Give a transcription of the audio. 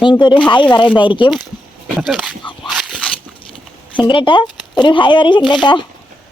നിങ്ങൾക്കൊരു ഹായ് പറയുന്നതായിരിക്കും. ശങ്കരേട്ടാ, ഒരു ഹായ് പറയും ശങ്കരേട്ടാ.